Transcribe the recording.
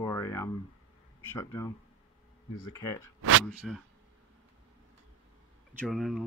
For a shutdown. There's the cat. I managed to join in.